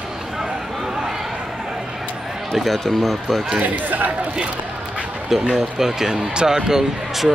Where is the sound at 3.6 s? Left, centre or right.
Right.